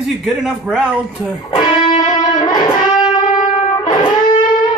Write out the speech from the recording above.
You good enough growl to.